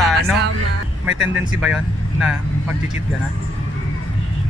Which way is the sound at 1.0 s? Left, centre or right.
Centre.